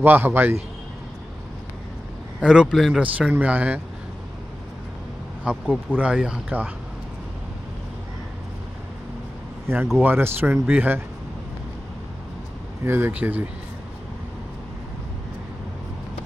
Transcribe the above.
गोवा हवाई aeroplane restaurant में आए हैं। आपको पूरा यहाँ का, यहाँ गोवा रेस्टोरेंट भी है। ये देखिए जी।